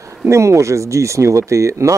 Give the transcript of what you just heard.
Не може здійснювати.